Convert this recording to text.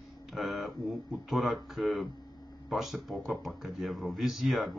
U utorak, baš se poklapa kad je Evrovizija.